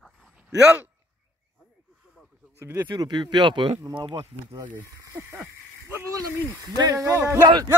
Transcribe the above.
Ia-l! Se vede firul pe apă. Nu mă abot, nu te dragă. Bă, bă, la mine. Ia, ia, ia, ia. Ia!